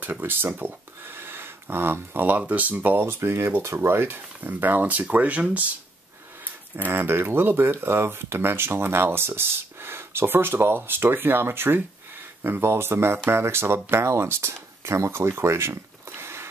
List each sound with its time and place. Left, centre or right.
0.0 s speech: right
6.8 s speech: right